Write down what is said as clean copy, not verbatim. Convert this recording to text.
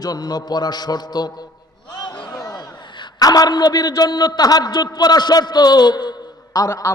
জন্য পড়া শর্ত, আমার নবীর জন্য তাহাজ্জুদ পড়া শর্ত, আর।